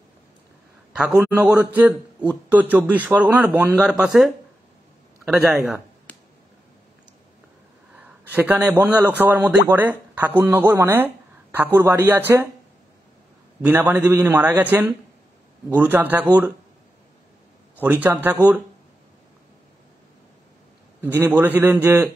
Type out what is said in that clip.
ঠাকুরনগর হচ্ছে উত্তর 24 পরগনার বনগাঁর পাশে একটা জায়গা, সেখানে বনগাঁ লোকসভার মধ্যেই পড়ে। ঠাকুরনগর মানে ঠাকুর বাড়ি আছে, বীণাপাণি দেবী যিনি মারা গেছেন, গুরুচাঁদ ঠাকুর, হরিচাঁদ ঠাকুর, যিনি বলেছিলেন যে